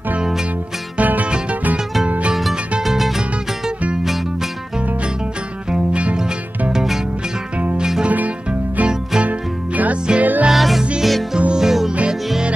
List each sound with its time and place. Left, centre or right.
0.2 s music: centre
0.9 s music: right
2.8 s music: centre
5.7 s music: centre
7.5 s music: centre
8.1 s music: right
10.5 s music: centre
10.8 s music: centre
11.9 s music: right